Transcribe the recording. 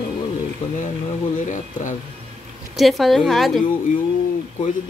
É o goleiro. Quando não é o goleiro, é a trave. Você falou errado. E o coisa.